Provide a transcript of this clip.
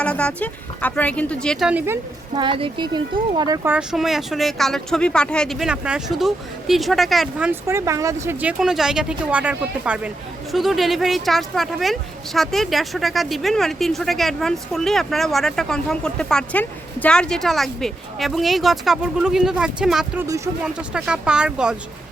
আলাদা আছে। আপনারা কিন্তু যেটা নেবেন ভাইয়াদেরকে কিন্তু অর্ডার করার সময় আসলে কালার ছবি পাঠিয়ে দিবেন। আপনারা শুধু 300 টাকা অ্যাডভান্স করে বাংলাদেশের যে কোনো জায়গা থেকে অর্ডার করতে পারবেন। শুধু ডেলিভারি চার্জ পাঠাবেন, সাথে 150 টাকা দিবেন, মানে 300 টাকা অ্যাডভান্স করলেই আপনারা অর্ডারটা কনফার্ম করতে পারছেন, যার যেটা লাগবে। এবং এই গজ কাপড়গুলো কিন্তু থাকছে মাত্র 250 টাকা পার গজ।